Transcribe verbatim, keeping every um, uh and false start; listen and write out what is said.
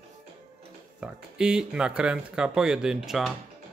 Tak, i nakrętka pojedyncza.